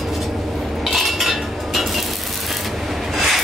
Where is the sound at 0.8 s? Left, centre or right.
Centre.